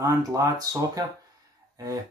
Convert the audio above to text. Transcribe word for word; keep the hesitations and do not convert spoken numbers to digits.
And Lad Soccer. Uh,